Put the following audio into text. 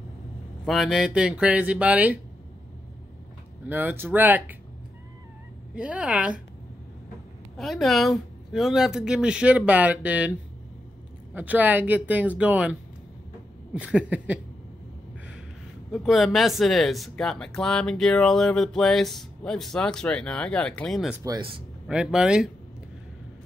Find anything crazy, buddy? No, it's a wreck. Yeah. I know. You don't have to give me shit about it, dude. I'll try and get things going. Look what a mess it is. Got my climbing gear all over the place. Life sucks right now. I got to clean this place. Right, buddy?